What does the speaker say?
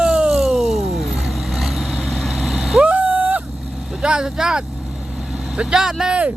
สุดยอดสุดยอด สุดยอดเลย